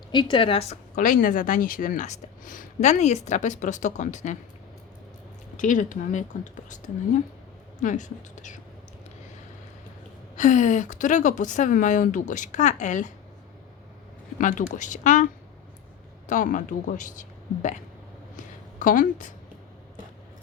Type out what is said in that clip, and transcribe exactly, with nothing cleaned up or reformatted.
I teraz kolejne zadanie siedemnaste. Dany jest trapez prostokątny. Czyli, że tu mamy kąt prosty, no nie? No i w sumie tu też. Którego podstawy mają długość K L ma długość A, to ma długość B. Kąt.